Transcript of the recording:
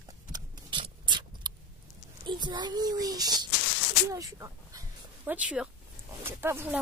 Les amis, wesh. Là, je suis dans la voiture. Je vais pas vous la